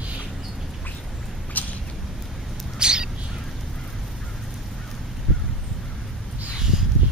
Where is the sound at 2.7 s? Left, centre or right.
Right.